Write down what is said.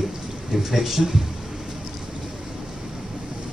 Reflection.